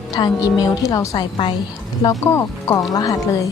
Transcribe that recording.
ทางอีเมลที่เราใส่ไป เราก็กรอกรหัสเลย